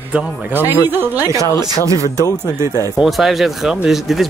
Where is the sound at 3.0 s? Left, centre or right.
Centre.